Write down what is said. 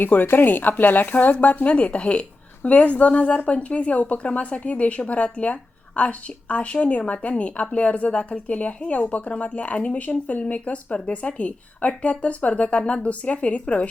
कुलकर्णी आपल्याला ठळक बातम्या देत आहे. वेव्स 2025 या उपक्रमासाठी देशभरातल्या आशय निर्मात्यांनी आपले अर्ज दाखल केले आहे. या उपक्रमातल्या ॲनिमेशन फिल्ममेकर स्पर्धेसाठी 78 स्पर्धकांना दुसऱ्या फेरीत प्रवेश.